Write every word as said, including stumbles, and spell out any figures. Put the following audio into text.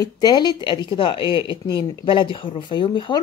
التالت ادي كده آه اتنين بلدي حر وفيومي حر.